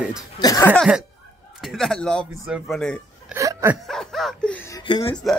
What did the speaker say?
That laugh is so funny. Who is that?